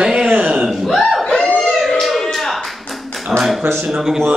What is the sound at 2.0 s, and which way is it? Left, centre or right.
Tap, centre.